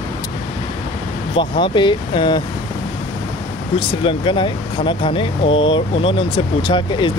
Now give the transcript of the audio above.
वहाँ पे कुछ श्रीलंकन आए खाना खाने और उन्होंने उनसे पूछा कि इज़